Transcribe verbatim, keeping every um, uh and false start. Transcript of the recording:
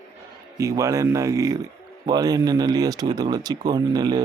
ಈಗ ಬಾಳೆಹಣ್ಣಾಗಿ ಬಾಳೆಹಣ್ಣಿನಲ್ಲಿ ಎಷ್ಟು ವಿಧಗಳು, ಚಿಕ್ಕು ಹಣ್ಣಿನಲ್ಲಿ.